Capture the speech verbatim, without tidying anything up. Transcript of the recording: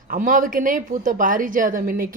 அம்மாவுக்குன்னே பூத்த பாரிஜாதம் இன்னைக்கு.